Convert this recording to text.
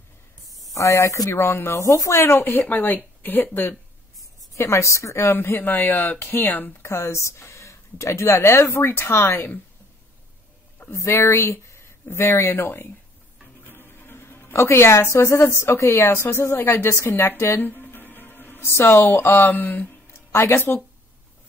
I could be wrong though. Hopefully I don't hit my, like, hit my cam, because I do that every time. Very, very annoying. Okay, yeah, so it says it's, okay, yeah, so it says, like, I disconnected. So, I guess we'll